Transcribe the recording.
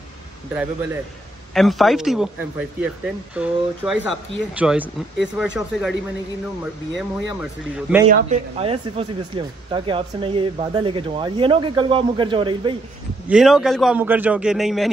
Drivable है। M5 थी वो, M5 थी F10। तो चॉइस आपकी है। चॉइस इस वर्कशॉप से गाड़ी मैंने की, BM हो या मर्सिडीज हो। मैं यहाँ पे आया सिर्फ और सिर्फ इसलिए हूँ ताकि आपसे मैं ये वादा लेके जाऊँ। आज ये ना हो कि कल को आप मुकर जाओ रही भाई, ये ना हो कल को आप मुकर जाओ कि नहीं मैं।